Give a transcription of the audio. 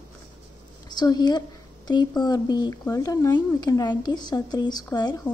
So here 3 power b equal to 9, we can write this 3 square whole.